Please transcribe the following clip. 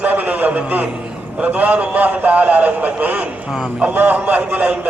إلى يوم الدين رضوان الله تعالى عليهم أجمعين. آمين. اللهم اهد الأئمة.